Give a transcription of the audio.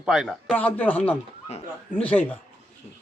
পায় না। আব্দুল হান্নান নুসাইবা।